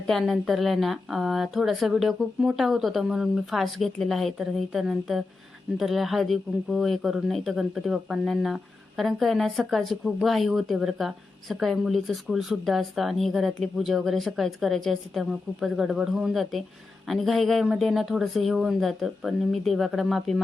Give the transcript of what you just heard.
त्यानंतरला ना थोडासा व्हिडिओ खूप मोठा होत होता म्हणून मी फास्ट घेतलेला आहे. तर इथं नंतर नंतर हळदी कुंकू हे करून इथं गणपती बाप्पांना, कारण काय ना सकाळची खूप घाई होते बरं का. सकाळी मुलीचं स्कूलसुद्धा असतं आणि हे घरातली पूजा वगैरे सकाळीच करायची असते, त्यामुळे खूपच गडबड होऊन जाते आणि घाईघाईमध्ये ना थोडंसं हे होऊन जातं. पण मी देवाकडं माफी.